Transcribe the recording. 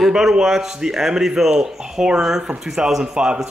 We're about to watch the Amityville Horror from 2005. This